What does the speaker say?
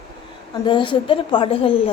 அந்த சித்தர் பாடல்களில்.